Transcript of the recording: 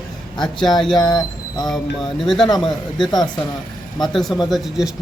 आजच्या या निवेदना देता असताना मातंग समाजाचे ज्येष्ठ.